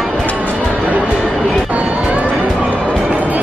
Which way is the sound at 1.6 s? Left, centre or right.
Right.